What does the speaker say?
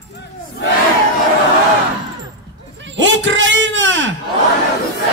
Україна!